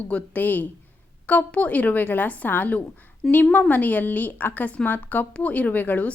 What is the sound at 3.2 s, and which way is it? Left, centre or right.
Speech, centre.